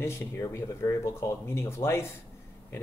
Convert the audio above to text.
Here we have a variable called meaning of life, and